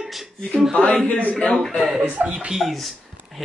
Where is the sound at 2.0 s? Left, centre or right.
Right.